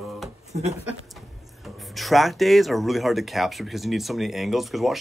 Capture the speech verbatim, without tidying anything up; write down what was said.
Track days are really hard to capture because you need so many angles. Because watch.